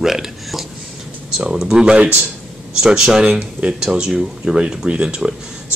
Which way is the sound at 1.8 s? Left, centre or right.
Right.